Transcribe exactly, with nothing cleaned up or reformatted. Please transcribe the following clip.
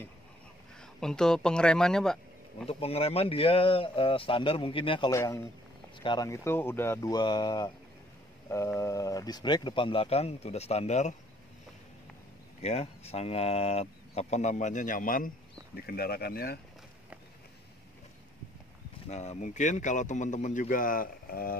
Untuk pengeremannya, Pak? Untuk pengereman dia uh, standar mungkin ya, kalau yang sekarang itu udah dua uh, disc brake depan belakang, itu udah standar ya, sangat apa namanya nyaman dikendarakannya. Nah, mungkin kalau teman-teman juga uh,